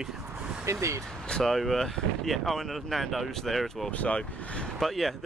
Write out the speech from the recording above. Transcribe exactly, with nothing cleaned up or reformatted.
Indeed. So uh, yeah, oh, and Nando's there as well. So, but yeah.